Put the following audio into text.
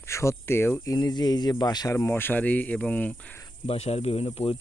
সত্ত্বেও ইনি যে এই যে বাসার মশারি এবং বাসার বিভিন্ন।